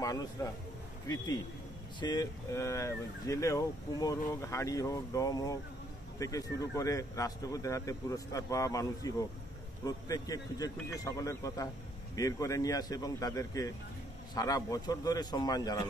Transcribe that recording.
মানুষরা কৃতি, সে জেলে হোক, কুমোর হোক, হাঁড়ি হোক, ডম হোক থেকে শুরু করে রাষ্ট্রপতির হাতে পুরস্কার পাওয়া মানুষই হোক, প্রত্যেককে খুঁজে খুঁজে সকলের কথা বের করে নিয়ে আসে এবং তাদেরকে সারা বছর ধরে সম্মান জানানো।